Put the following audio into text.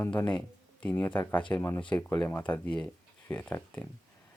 তিনিও তার কাছের মানুষের কোলে মাথা দিয়ে শুয়ে থাকতেন।